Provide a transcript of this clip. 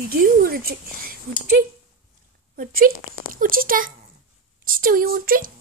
You do want a treat? Want a treat? Want a treat? Oh, Chester. Chester, you want a treat?